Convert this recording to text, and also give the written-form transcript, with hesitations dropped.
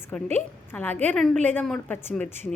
వేసుకోండి. అలాగే 2 లేదా 3 పచ్చిమిర్చిని.